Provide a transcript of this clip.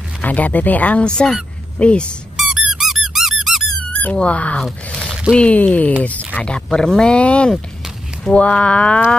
Ada bebek angsa. Wis. Wow. Wis, ada permen. Wow.